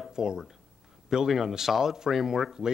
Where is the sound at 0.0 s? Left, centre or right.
Right.